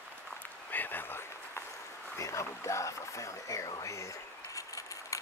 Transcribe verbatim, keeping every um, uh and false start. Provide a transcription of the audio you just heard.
Man, that look, man, I would die if I found an arrowhead.